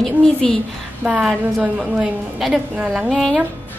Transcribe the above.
Những mi gì và vừa rồi mọi người đã được lắng nghe nhé.